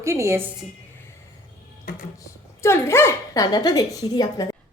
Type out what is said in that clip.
নিয়ে এসেছি। চলুন হ্যাঁ, রান্নাটা দেখিয়ে দিই আপনাদের।